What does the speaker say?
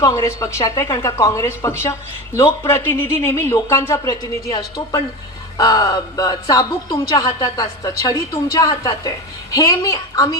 काँग्रेस पक्षात आहे, कारण का काँग्रेस पक्ष लोकप्रतिनिधी नेहमी लोकांचा प्रतिनिधी असतो, पण चाबूक तुमच्या हातात असतं, छडी तुमच्या हातात आहे. हे आम्ही.